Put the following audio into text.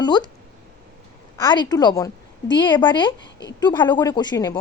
হলুদ আর একটু লবণ দিয়ে এবারে একটু ভালো করে কষিয়ে নেব।